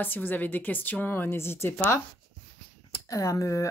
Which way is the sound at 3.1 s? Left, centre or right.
Left.